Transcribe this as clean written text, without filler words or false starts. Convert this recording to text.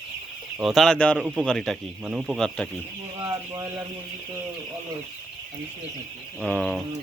ও, তাড়া দেওয়ার উপকারিতা কি, মানে উপকারটা কি? উপকার, ব্রয়লার মুরগি তো অলস, খালি শুয়ে থাকে। ও।